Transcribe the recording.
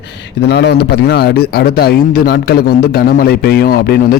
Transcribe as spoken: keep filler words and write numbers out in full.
இதனால் வந்து பார்த்திங்கன்னா அடு அடுத்த ஐந்து நாட்களுக்கு வந்து கனமழை பெய்யும் அப்படின்னு வந்து.